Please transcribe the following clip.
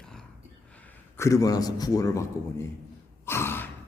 그러고 나서 구원을 받고 보니 아,